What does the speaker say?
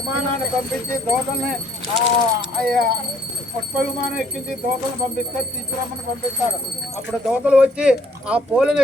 విమానాన్ని పంపించి దోతల్ని పుష్ప విమానం ఎక్కించి దోతలను పంపిస్తే తీసుకురమ్మని పంపిస్తారు. అప్పుడు దోతలు వచ్చి ఆ పోలిని.